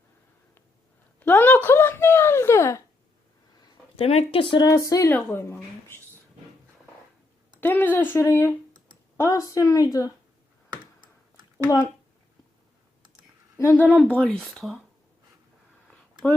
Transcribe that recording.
Lan okula ne geldi? Demek ki sırasıyla koymalıymışız. Temizle şurayı. Asya mıydı? Ulan. Neden lan balista?